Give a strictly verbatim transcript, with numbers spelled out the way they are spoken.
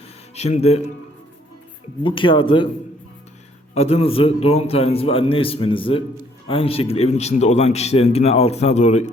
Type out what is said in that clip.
Şimdi bu kağıdı adınızı, doğum tarihinizi ve anne isminizi aynı şekilde evin içinde olan kişilerin yine altına doğru.